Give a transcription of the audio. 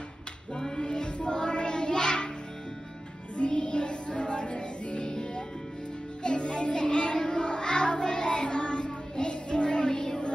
Y is for a yak. Z starts with Z. This is the animal alphabet song. It's for you.